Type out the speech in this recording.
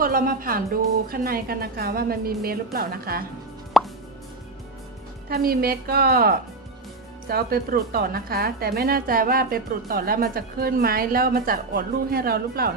เรามาผ่านดูข้างในกันนะคะว่ามันมีเม็ดหรือเปล่านะคะ ถ้ามีเม็ดก็ จะเอาไปปลูกต่อนะคะ แต่ไม่แน่ใจว่าไปปลูกต่อแล้วมันจะขึ้นไหมแล้วมันจะออกลูกให้เราหรือเปล่า